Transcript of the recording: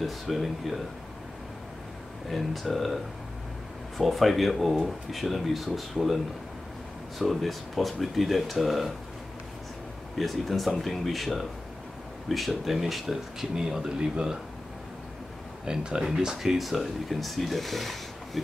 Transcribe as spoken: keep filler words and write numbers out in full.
The swelling here, and uh, for a five-year-old, it shouldn't be so swollen. So there's possibility that uh, he has eaten something which uh, which uh, damaged the kidney or the liver. And uh, in this case, uh, you can see that uh, we